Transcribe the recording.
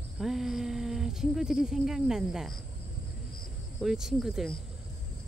와, 친구들이 생각난다. 우리 친구들.